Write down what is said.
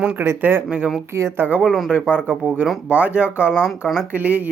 முன் கிடைத்த மிக முக்கிய தகவல் ஒன்றை பார்க்க போகிறோம். பாஜகலாம் கணக்கிலே.